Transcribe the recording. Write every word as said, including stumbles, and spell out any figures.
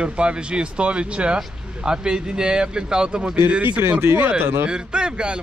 Ir pavyzdžiui, jis stovi čia, apeidinėja aplink tą automobilį ir, ir įkrenti į vietą, nu. Ir taip galima.